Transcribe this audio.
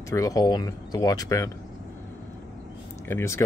through the hole in the watchband. And you just go